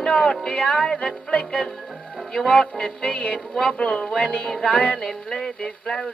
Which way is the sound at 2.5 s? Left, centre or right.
Left.